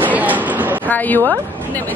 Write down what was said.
Are you?